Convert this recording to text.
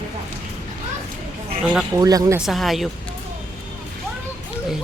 Mga kulang na sa hayop. Ayan.